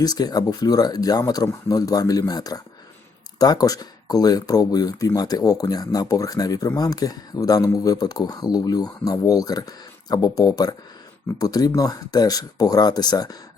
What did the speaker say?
Ліски або флюра діаметром 0,2 мм. Також, коли пробую піймати окуня на поверхневі приманки, в даному випадку ловлю на волкер або попер, потрібно теж погратися.